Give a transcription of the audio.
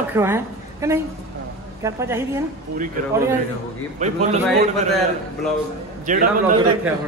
रखो है कि नहीं? कृपा चाहिए है ना। पूरी कृपा हो गई भाई, फुल सपोर्ट पता है ब्लॉग जेड़ा बंदा देखया।